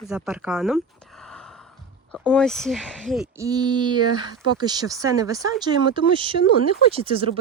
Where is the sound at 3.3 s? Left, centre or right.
Centre.